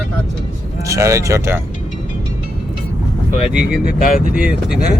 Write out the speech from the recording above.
6:30। তো আজকে কিন্তু তাড়াতাড়ি এসেছি না?